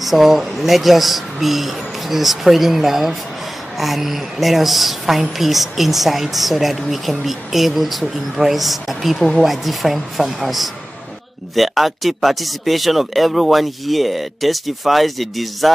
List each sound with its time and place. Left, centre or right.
0.0 s a woman's voice: centre